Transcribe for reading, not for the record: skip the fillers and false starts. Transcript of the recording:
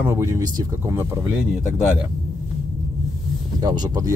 Мы будем вести, в каком направлении и так далее. Я уже подъехал.